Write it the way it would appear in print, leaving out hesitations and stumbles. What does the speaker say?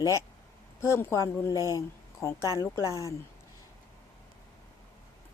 และเพิ่มความรุนแรงของการลุกลาน